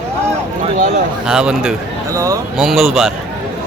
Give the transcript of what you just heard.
হ্যাঁ বন্ধু, মঙ্গলবার।